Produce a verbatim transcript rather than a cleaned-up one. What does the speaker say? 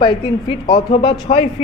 By তিন fit অথবা ছয় ফিট।